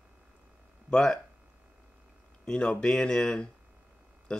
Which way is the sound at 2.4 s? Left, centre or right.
Centre.